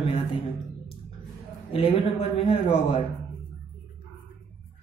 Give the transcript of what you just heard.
में आते हैं। 11 नंबर में है रॉबर।